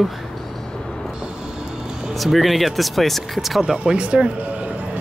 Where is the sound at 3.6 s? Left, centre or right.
Centre.